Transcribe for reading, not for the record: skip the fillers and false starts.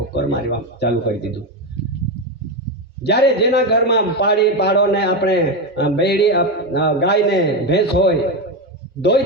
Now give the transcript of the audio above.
ઠોકર મારવા ચાલુ કરી દીધું. જ્યારે જેના ઘરમાં પાડી પાડોને આપણે બેડી ગાયને ભેંસ હોય, દોઈ.